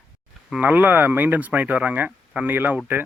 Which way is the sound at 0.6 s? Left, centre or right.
Right.